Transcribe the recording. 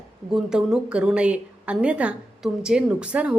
गुंतवणूक करू नये, अन्यथा तुमचे नुकसान होऊ.